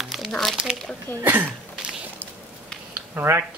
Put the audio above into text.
In the Arctic, okay. Alright.